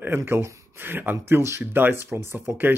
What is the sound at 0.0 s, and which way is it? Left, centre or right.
Speech, right.